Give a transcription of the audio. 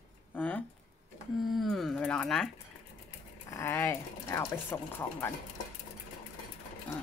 ไปลองนะ ไปเอาไปส่งของกัน